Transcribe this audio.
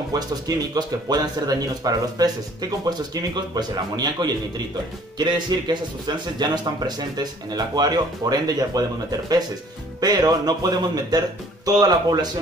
Compuestos químicos que puedan ser dañinos para los peces. ¿Qué compuestos químicos? Pues el amoníaco y el nitrito. Quiere decir que esas sustancias ya no están presentes en el acuario, por ende ya podemos meter peces, pero no podemos meter toda la población.